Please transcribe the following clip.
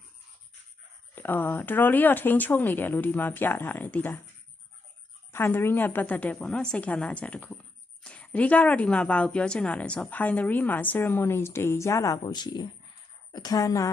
အော်တော်တော်လေးတော့ထိန်းချုပ်နေတယ်လို့ဒီမှာပြထားတယ်သိလား။ Pile 3နဲ့ပတ်သက်တဲ့ပေါ့နော်စိတ်ခံစားချက်တစ်ခုအဓိကတော့ဒီမှာဘာကိုပြောချင်တာလဲဆိုတော့ pile 3မှာ ceremony တွေရလာဖို့ရှိတယ်အခမ်းအနား။